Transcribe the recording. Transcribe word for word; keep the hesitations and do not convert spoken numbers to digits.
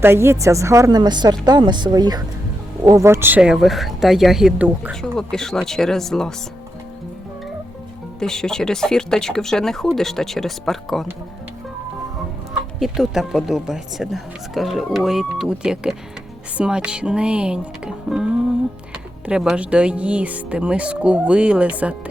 Стається з гарними сортами своїх овочевих та ягідок. Чого пішла через лаз? Ти що, через фірточки вже не ходиш та через паркан? І тут подобається, да? Скажи, ой, тут яке смачненьке. М-м, Треба ж доїсти, миску вилизати.